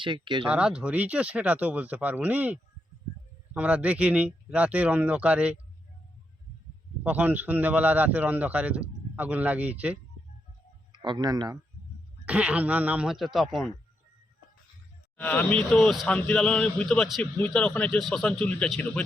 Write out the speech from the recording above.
সে কেউ জানে? কারা ধরিয়েছে সেটা তো বলতে পারবো নি, আমরা দেখিনি। রাতের অন্ধকারে কখন সন্ধেবেলা রাতের অন্ধকারে আগুন লাগিয়েছে। আপনার নাম? আমার নাম হচ্ছে তপন। আমি তো শান্তির আলোড়ন আমি বুঝতে পারছি, বুঝতার ওখানে যে শ্মশান চুল্লিটা ছিল।